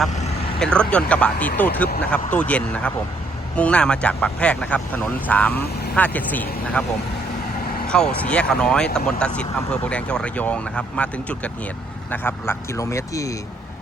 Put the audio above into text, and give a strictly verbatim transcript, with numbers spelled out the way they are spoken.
เป็นรถยนต์กระบะตีตู้ทึบนะครับ ตู้เย็นนะครับผมมุ่งหน้ามาจากปากแพรกนะครับ ถนน สามห้าเจ็ดสี่ นะครับผม เข้าสี่แยกเขาน้อยตำบลตาสิทธิ์อำเภอปลวกแดงจังหวัดระยองนะครับ มาถึงจุดเกิดเหตุนะครับ หลักกิโลเมตรที่